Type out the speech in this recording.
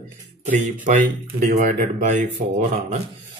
3 pi divided by 4 ആണ്.